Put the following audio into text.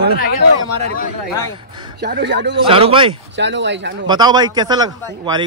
शाहरुख भाई बताओ भाई कैसा लगा?